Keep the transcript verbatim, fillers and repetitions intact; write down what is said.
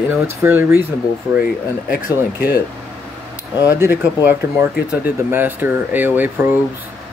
You know, it's fairly reasonable for a an excellent kit. Uh, I did a couple aftermarkets. I did the Master A O A probes.